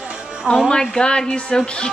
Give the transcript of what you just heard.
Oh my god, he's so cute.